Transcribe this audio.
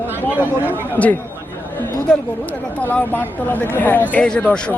বড় গরু। জি। দুধের গরু, এটা তলা বাঁটতলা দেখলে হ্যাঁ, এই যে দর্শক।